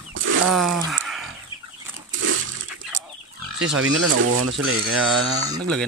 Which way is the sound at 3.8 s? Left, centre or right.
Right.